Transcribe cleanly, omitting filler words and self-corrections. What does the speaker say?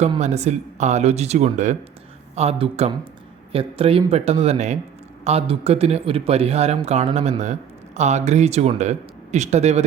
മനസ്സിൽ ആലോചിച്ചുകൊണ്ട് ആ ദുഃഖം എത്രയും പെട്ടെന്ന് തന്നെ ആ ദുഃഖത്തിന് ഒരു പരിഹാരം കാണണമെന്ന് ആഗ്രഹിച്ചുകൊണ്ട് ഇഷ്ടദേവത.